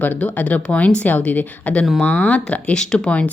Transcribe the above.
ಅದರ ಪಾಯಿಂಟ್ಸ್ ಯಾವುದಿದೆ ಅದನ್ನು ಮಾತ್ರ, ಎಷ್ಟು ಪಾಯಿಂಟ್ಸ್.